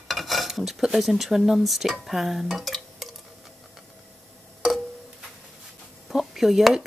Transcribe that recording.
I want to put those into a non-stick pan. Pop your yolk